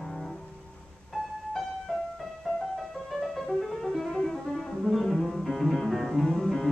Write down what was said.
(no speech)